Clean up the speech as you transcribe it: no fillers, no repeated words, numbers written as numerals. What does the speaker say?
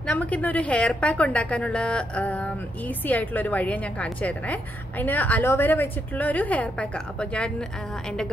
നമുക്കിന്നൊരു hair pack ഉണ്ടാക്കാനുള്ള easy ആയിട്ടുള്ള ഒരു വഴിയാണ് ഞാൻ കാണിച്ചു തരണേ. അതിന് അലോവേര വെച്ചിട്ടുള്ള ഒരു ഹെയർ പാക്കാണ്. അപ്പോൾ ഞാൻ എന്റെ